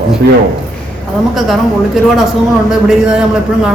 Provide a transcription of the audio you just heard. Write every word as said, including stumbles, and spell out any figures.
അത് നമുക്ക് കാരണം പുള്ളിക്ക് ഒരുപാട് അസുഖങ്ങളുണ്ട്. ഇവിടെ ഇരുന്നാൽ നമ്മളെപ്പോഴും കാണാൻ.